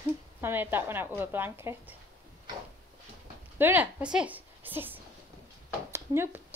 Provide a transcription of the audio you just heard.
I made that one out of a blanket. Luna, what's this? What's this? Nope.